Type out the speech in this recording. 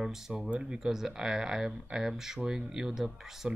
So well because I am showing you the solution.